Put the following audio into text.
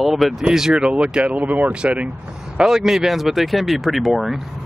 A little bit easier to look at, a little bit more exciting. I like minivans, but they can be pretty boring.